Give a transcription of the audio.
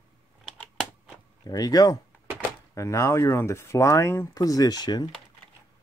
There you go. And now you're on the flying position.